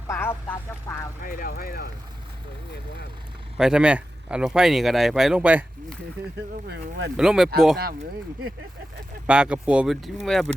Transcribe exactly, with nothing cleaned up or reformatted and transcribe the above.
ป่าตามเจ้าป่า ให้แล้วให้แล้ว ไปทำไมอันรถไฟนี่ก็ได้ไปลงไป ลงไปมัน ไปลงไปปัว อาบน้ำเลย ปลากระปัวไปแม่ไป